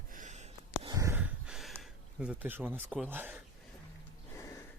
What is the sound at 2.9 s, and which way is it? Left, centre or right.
Speech, centre.